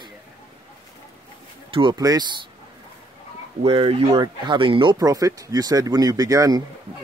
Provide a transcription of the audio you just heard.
To a place where you were having no profit. You said when you began.